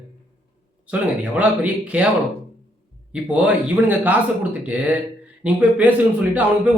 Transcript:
சொல்லுங்க, இது எவ்வளோ பெரிய கேவலம். இப்போ இவனுங்க காசை கொடுத்துட்டு நீங்க போய் பேசுங்கன்னு சொல்லிட்டு அவனுங்க போய்.